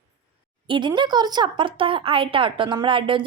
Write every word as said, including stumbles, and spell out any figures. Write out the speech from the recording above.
ഇതിന്റെ കുറച്ച് അപ്പുറത്ത് ആയിട്ടാട്ടോ നമ്മുടെ അഡ്വഞ്ചർ.